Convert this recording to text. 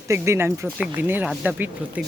প্রত্যেক দিন আমি প্রত্যেক দিনের আদ্যাপীঠ প্রত্যেক।